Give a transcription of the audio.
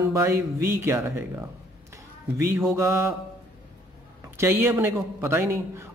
By we क्या रहेगा, we होगा, चाहिए अपने को पता ही नहीं।